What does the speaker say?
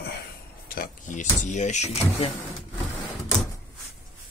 Так, есть ящички.